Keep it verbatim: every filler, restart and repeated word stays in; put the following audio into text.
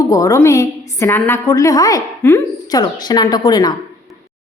গরমে স্নান না করলে হয়? হুম, চলো স্নানটা করে নাও।